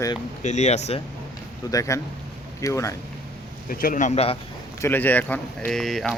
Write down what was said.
বেলি আছে। তো দেখেন কেউ নাই। তো চলুন আমরা চলে যাই এখন এই।